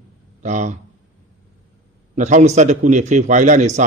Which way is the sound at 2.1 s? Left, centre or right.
Right.